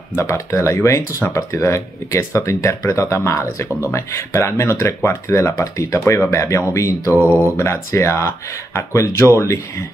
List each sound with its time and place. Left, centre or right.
0.1 s speech: left